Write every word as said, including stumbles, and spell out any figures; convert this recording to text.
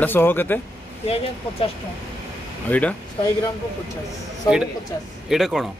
ଏଟା ଶହ କେତେ? ଏ ଆଜ୍ଞା ପଚାଶ ଟଙ୍କା। ଆଉ ଏଇଟା? ଶହେ ଗ୍ରାମକୁ ପଚାଶ, ସବୁ ପଚାଶ। ଏଇଟା କ'ଣ?